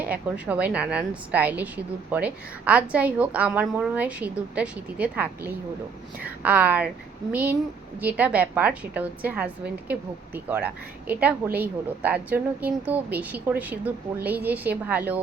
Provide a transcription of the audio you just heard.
এখন সবাই নানান স্টাইলে সিঁদুর পরে। আর যাই হোক, আমার মনে হয় সিঁদুরটা সিঁথিতে থাকলেই হলো। আর মেন যেটা ব্যাপার সেটা হচ্ছে হাজব্যান্ডকে ভক্তি করা, এটা হলেই হলো। তার জন্য কিন্তু বেশি করে সিঁদুর পরলেই যে সে ভালো।